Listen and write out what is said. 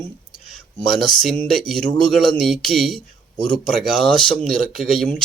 മനസ്സിന്റെ ഇരുളുകളെ നീക്കി ഒരു പ്രകാശം നിറയ്ക്കുകയും.